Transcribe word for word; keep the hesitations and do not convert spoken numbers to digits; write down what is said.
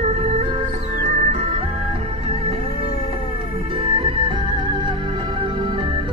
(no speech)